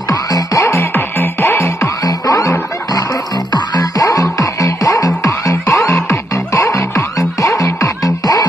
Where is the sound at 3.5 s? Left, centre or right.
Left.